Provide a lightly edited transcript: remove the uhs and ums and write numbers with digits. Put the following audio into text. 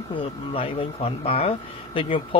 ងើបតម្លៃវិញគ្រាន់បើដូចខ្ញុំ។